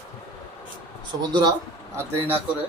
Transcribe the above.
So বন্ধুরা, আর দেরি না করে।